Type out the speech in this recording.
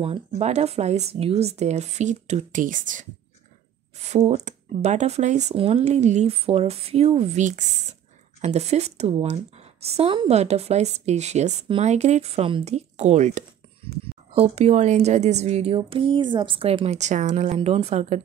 One, butterflies use their feet to taste. Fourth, butterflies only live for a few weeks. And the fifth one, some butterfly species migrate from the cold. Hope you all enjoy this video. Please subscribe my channel and don't forget.